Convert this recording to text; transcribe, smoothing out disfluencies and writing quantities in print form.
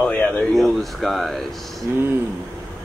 Oh yeah, there you go. Rule the skies.